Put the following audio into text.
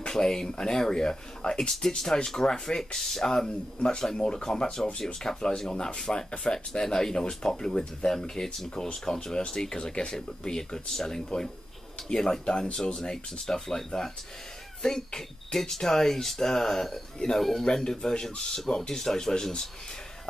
Claim an area. It's digitized graphics, much like Mortal Kombat, so obviously it was capitalizing on that effect then, you know, was popular with them kids and caused controversy, because I guess it would be a good selling point. Yeah, like dinosaurs and apes and stuff like that. Think digitized, you know, or rendered versions, well, digitized versions.